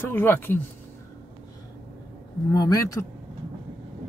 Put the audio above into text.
São Joaquim. No momento.